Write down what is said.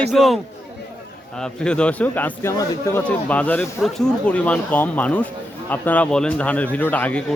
আলাইকুম। প্রিয় দর্শক, আজকে আমরা দেখতে পাচ্ছি বাজারে প্রচুর পরিমাণ কম মানুষ। আপনারা বলেন ধানের ভিডিওটা আগে।